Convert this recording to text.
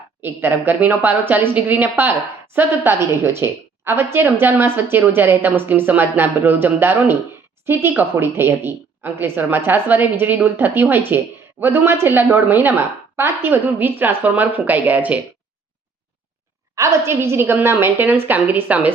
એક તરફ ગરમીનો પારો 40 ડિગ્રીને પાર સતત આવી રહ્યો છે. આ વચ્ચે રમજાન માસ વચ્ચે રોજા રહેતા મુસ્લિમ સમાજના રોજમદારોની સ્થિતિ કફોડી થઈ હતી. અંકલેશ્વરમાં છાસવારે વીજળી ડૂલ થતી હોય છે. વધુમાં છેલ્લા દોઢ મહિનામાં પાંચથી વધુ વીજ ટ્રાન્સફોર્મર ફૂંકાઈ ગયા છે. આ વચ્ચે વીજ નિગમના મેન્ટેનન્સ કામગીરી સામે